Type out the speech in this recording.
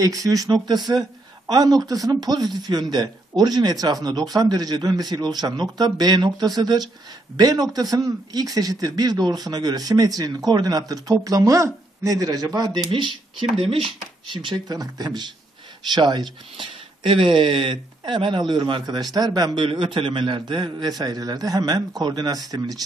Eksi 3 noktası. A noktasının pozitif yönde orijin etrafında 90 derece dönmesiyle oluşan nokta B noktasıdır. B noktasının x eşittir 1 doğrusuna göre simetrinin koordinatları toplamı nedir acaba demiş. Kim demiş? Şimşek Tanık demiş. Şair. Evet. Hemen alıyorum arkadaşlar. Ben böyle ötelemelerde vesairelerde hemen koordinat sistemin içinde.